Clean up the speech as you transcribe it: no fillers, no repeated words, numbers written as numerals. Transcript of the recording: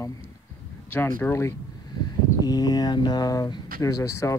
John Durley, and there's a